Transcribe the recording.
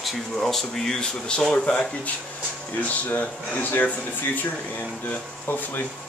To also be used with a solar package is there for the future, and hopefully.